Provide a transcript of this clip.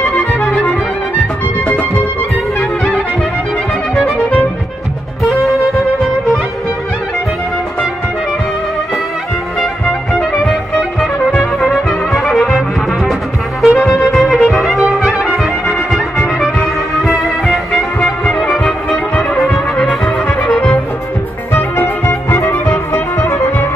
(no speech)